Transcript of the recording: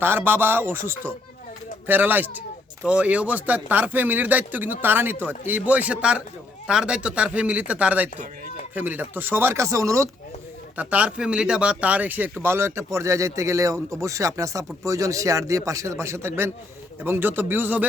তার বাবা অসুস্থ, প্যারালাইজড। তো এই অবস্থায় তার ফ্যামিলির দায়িত্ব কিন্তু তারা নিত। এই বয়সে তার তার দায়িত্ব তার ফ্যামিলিতে, তার দায়িত্ব ফ্যামিলিটা। তো সবার কাছে অনুরোধ, তার ফ্যামিলিটা বা তার এসে একটু ভালো একটা পর্যায়ে যেতে গেলে অবশ্যই আপনার সাপোর্ট প্রয়োজন। শেয়ার দিয়ে পাশে পাশে থাকবেন এবং যত ভিউজ হবে।